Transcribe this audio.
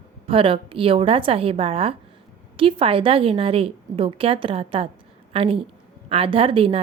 फरक एवढाच आहे बाळा, की फायदा घेणारे डोक्यात राहतात आणि आधार देणारे.